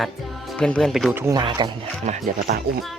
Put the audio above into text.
เพื่อนๆไปดูทุ่งนากันมาเดี๋ยวป้าอุ้ม